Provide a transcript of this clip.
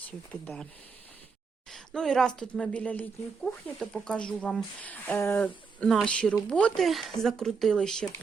Піде. Ну і раз тут ми біля літньої кухні, то покажу вам наші роботи. Закрутили ще.